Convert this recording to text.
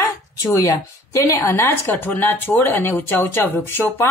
જોયા. તેને અનાજ કઠોળના છોડ અને ઊંચા ઊંચા વૃક્ષો પણ.